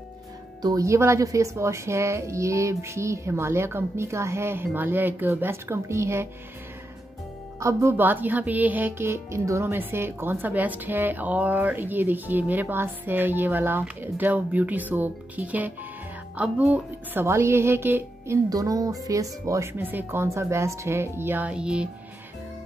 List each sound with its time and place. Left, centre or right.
0.8 s a woman's voice: right
7.9 s speech: right
8.9 s speech: right
9.7 s speech: right
17.3 s speech: right
19.1 s speech: right
19.8 s speech: right
20.3 s a woman's voice: right
21.2 s speech: right
21.5 s speech: centre